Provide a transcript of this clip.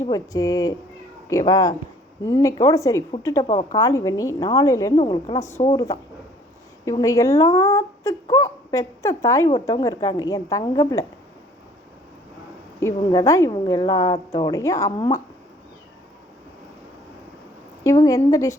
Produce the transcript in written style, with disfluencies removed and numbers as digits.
போச்சு. ஓகேவா? இன்றைக்கோட சரி, ஃபுட்டு டப்பாவை காலி பண்ணி நாளையிலேருந்து உங்களுக்கெல்லாம் சோறு தான். இவங்க எல்லாத்துக்கும் பெத்த தாய் ஒருத்தவங்க இருக்காங்க, என் தங்கப்பிள்ளை. இவங்க தான் இவங்க எல்லாத்தோடைய அம்மா. இவங்க எந்த.